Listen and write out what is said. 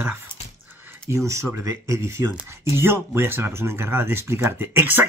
Y un sobre de edición. Y yo voy a ser la persona encargada de explicarte exactamente.